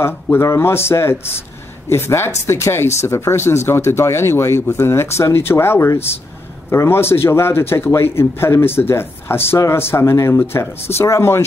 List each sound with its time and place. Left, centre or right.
0.0 s a man's voice: left